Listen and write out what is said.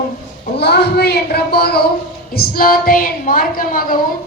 அல்லாஹ்வை என் ரப்பாகவும் இஸ்லாத்தை என் மார்க்கமாகவும்.